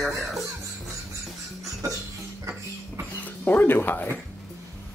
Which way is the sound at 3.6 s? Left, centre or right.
Left.